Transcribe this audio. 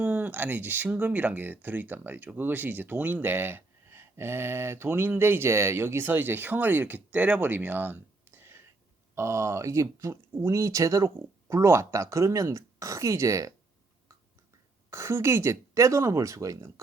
안에 이제 신금이란 게 들어있단 말이죠. 그것이 이제 돈인데 이제 여기서 이제 형을 이렇게 때려버리면 이게 운이 제대로 굴러왔다. 그러면 크게 이제 떼돈을 벌 수가 있는.